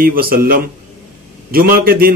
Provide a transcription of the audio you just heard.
वसल्लम जुमा के दिन।